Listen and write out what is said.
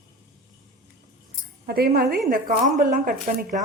அதே மாதிரி இந்த காம்பெல்லாம் கட் பண்ணிக்கலாம்.